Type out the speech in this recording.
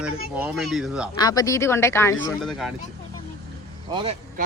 പോകാൻ വേണ്ടി ഇരുന്നതാ. അപ്പൊ ദീദി കൊണ്ടേ കാണിച്ചു. കൊണ്ടത് കാണിച്ചു. ഓക്കെ.